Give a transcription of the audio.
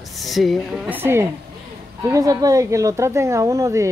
Sí, sí. Fíjense pues que lo traten a uno de